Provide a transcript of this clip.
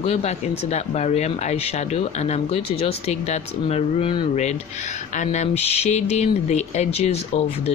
Going back into that Barrym eyeshadow, and I'm going to just take that maroon red and I'm shading the edges of the